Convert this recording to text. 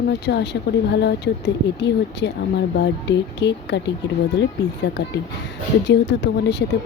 আছো? আশা করি ভালো আছো। তো এটি হচ্ছে আমার বার্থডে কেক কাটিংয়ের বদলে পিৎজা কাটিং। তো যেহেতু তোমাদের সাথে।